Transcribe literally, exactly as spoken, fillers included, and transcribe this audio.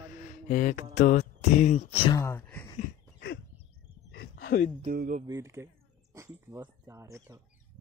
एक दो तीन चार, अभी दो गो मिल के बस चार है तो।